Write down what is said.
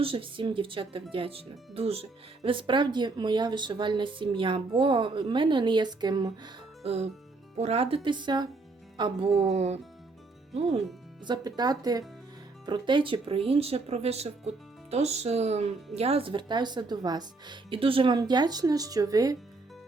Дуже всім, дівчата, вдячна. Дуже. Ви справді моя вишивальна сім'я, бо в мене не є з ким порадитися або, ну, запитати про те чи про інше, про вишивку. Тож я звертаюся до вас. І дуже вам вдячна, що ви